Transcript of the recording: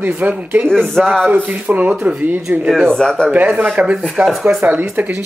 Ivan, com quem tem que pedir, que foi o que a gente falou no outro vídeo, entendeu? Exatamente. Pesa na cabeça dos caras com essa lista que a gente